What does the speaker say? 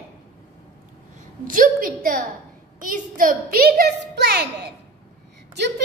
Jupiter is the biggest planet. Jupiter.